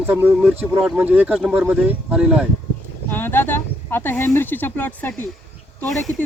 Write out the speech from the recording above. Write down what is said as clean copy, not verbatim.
आमचा मिरची प्लॉट म्हणजे एकच नंबरमध्ये आलेला आहे. दादा, आता ह्या मिरचीच्या प्लॉटसाठी तोडे किती?